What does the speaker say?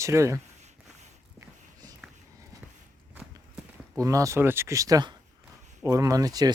Geçirelim. Bundan sonra çıkışta ormanın içerisinde.